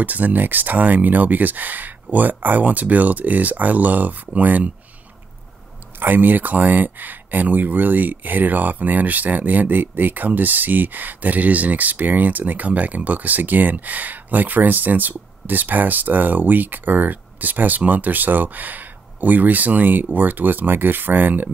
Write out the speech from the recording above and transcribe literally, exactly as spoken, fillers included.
To the next time, you know, because what I want to build is I love when I meet a client and we really hit it off and they understand, they, they, they come to see that it is an experience and they come back and book us again. Like for instance, this past uh, week or this past month or so, we recently worked with my good friend.